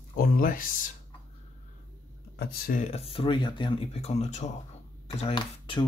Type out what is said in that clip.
Unless I'd say a 3 had the anti-pick on the top, because I have 2